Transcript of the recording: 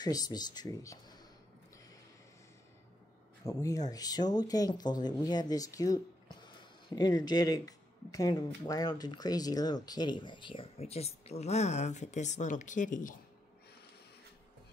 Christmas tree. But we are so thankful that we have this cute, energetic, kind of wild and crazy little kitty right here. We just love this little kitty.